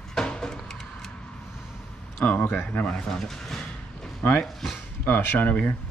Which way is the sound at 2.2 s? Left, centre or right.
Left.